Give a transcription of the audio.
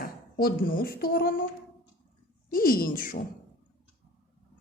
Одну сторону і іншу.